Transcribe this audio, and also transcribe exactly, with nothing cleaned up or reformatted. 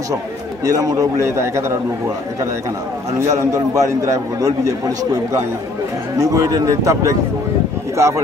So yela moto bule ta e katara do ko e kata e kana anu yala ndol bari drive ko dol bi je police ko buganya ni ko iten de tap dek i ka.